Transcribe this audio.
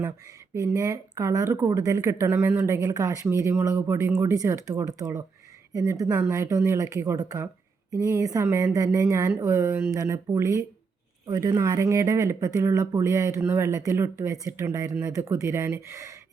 പിന്നെ കളറ് കൂടുതൽ കിട്ടണമെന്നുണ്ടെങ്കിൽ കാശ്മീരി മുളക് പൊടിയും കൂടി ചേർത്ത് കൊടുത്തോളൂ. എന്നിട്ട് നന്നായിട്ടൊന്ന് ഇളക്കി കൊടുക്കാം. ഇനി ഈ സമയം തന്നെ ഞാൻ എന്താണ് പുളി, ഒരു നാരങ്ങയുടെ വലിപ്പത്തിലുള്ള പുളിയായിരുന്നു വെള്ളത്തിലിട്ട് വെച്ചിട്ടുണ്ടായിരുന്നത് കുതിരാൻ.